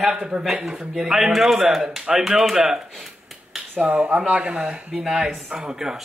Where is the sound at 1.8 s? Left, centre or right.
Centre.